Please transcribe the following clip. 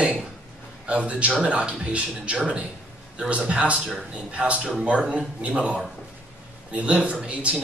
Of the German occupation in Germany, there was a pastor named Pastor Martin Niemöller, and he lived from